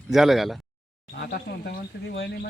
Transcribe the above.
झालं, झालं. आकाश म्हणता म्हणता ती वहिनी.